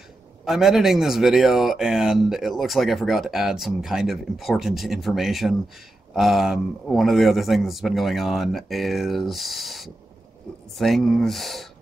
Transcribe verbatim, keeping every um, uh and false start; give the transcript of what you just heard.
I'm editing this video and it looks like I forgot to add some kind of important information. Um, one of the other things that's been going on is things.